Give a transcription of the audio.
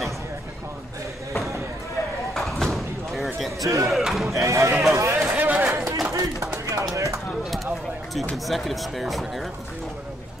Eric at 2 and has them both. 2 consecutive spares for Eric.